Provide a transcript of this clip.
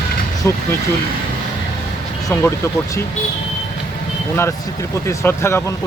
শোক মিছিল সংগঠিত করছি। ওনার স্মৃতির প্রতি শ্রদ্ধা জ্ঞাপন।